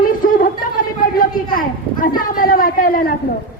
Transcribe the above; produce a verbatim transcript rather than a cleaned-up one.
आम्ही शिवभक्त कमी पडलो की काय, असं आम्हाला वाटायला लागलं.